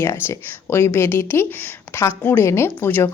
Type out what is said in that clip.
আছে, ওই বেদিতেই ঠাকুর এনে পুজো।